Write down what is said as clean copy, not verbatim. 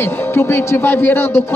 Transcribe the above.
Que o beat vai virando.